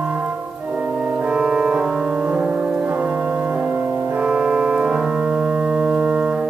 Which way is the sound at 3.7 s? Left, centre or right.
Right.